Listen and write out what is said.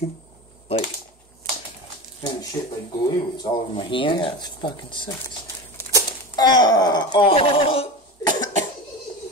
Like, Kind of shit like glue. It's all over my hands. Yeah, it fucking sucks. Oh.